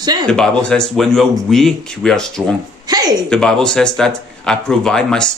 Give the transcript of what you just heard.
The Bible says when you are weak, we are strong. Hey. The Bible says that I provide my